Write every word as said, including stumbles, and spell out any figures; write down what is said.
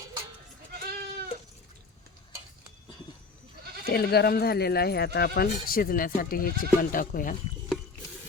तेल गरम झालेलं आहे. आता आपण शिजण्यासाठी हे चिकन टाकूया.